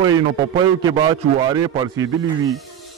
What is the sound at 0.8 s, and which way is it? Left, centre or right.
A man's voice, centre.